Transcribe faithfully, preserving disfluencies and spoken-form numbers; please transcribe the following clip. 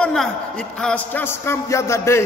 It has just come the other day.